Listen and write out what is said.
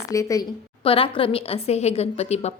असले तरी पराक्रमी असे हे गणपती बाप्पा.